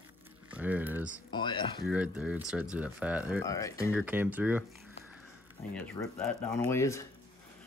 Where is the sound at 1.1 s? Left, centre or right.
Centre.